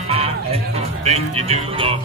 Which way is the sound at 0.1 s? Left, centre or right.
Centre.